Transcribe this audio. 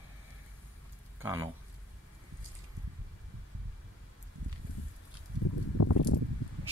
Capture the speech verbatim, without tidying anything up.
Kanał.